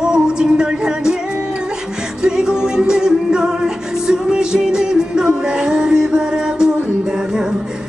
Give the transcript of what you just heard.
오직 널 향해 뛰고 있는 걸, 숨을 쉬는 걸. 나를 바라본다면.